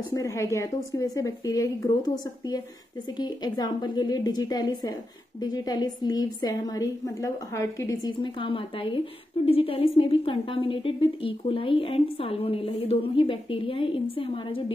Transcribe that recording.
उसमें रह गया है तो उसकी वजह से बैक्टीरिया की ग्रोथ हो सकती है। जैसे कि एग्जाम्पल के लिए डिजिटैलिस है, डिजिटैलिस लीव्स है हमारी, मतलब हार्ट की डिजीज में काम आता है ये। तो डिजिटैलिस में भी contaminated with E coli and salmonella, ये दोनों ही बैक्टीरिया है, इनसे हमारा जो